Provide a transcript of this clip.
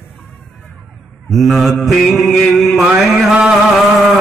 Nothing in my heart.